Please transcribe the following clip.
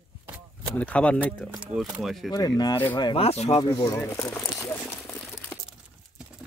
মানে খাবার নেই তো। ওর সময় শেষ। না রে ভাই, মাছ সবই বড়।